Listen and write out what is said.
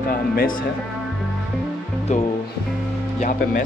का मेस है, तो यहाँ पे मेस।